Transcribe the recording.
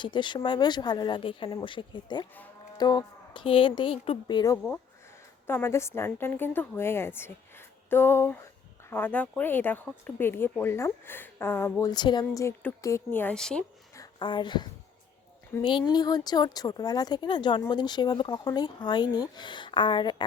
শীতের সময় বেশ ভালো লাগে এখানে বসে খেতে। তো খেয়ে দিয়ে একটু বেরোবো। তো আমাদের স্নান টান কিন্তু হয়ে গেছে। তো খাওয়া দাওয়া করে এই দেখো একটু বেরিয়ে পড়লাম। বলছিলাম যে একটু কেক নিয়ে আসি। আর মেনলি হচ্ছে ওর ছোটোবেলা থেকে না জন্মদিন সেভাবে কখনোই হয়নি। আর।